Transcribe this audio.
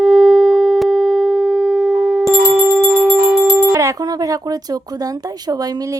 আর এখন হবে ঠাকুরের চক্ষুদান, তাই সবাই মিলে।